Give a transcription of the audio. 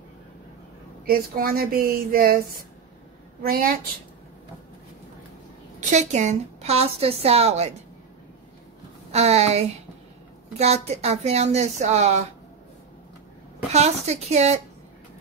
Is going to be this ranch chicken pasta salad. I found this pasta kit.